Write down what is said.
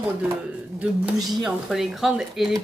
De bougies entre les grandes et les